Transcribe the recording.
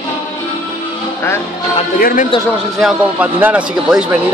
Anteriormente os hemos enseñado cómo patinar, así que podéis venir.